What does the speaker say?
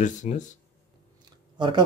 Arkadaşlar.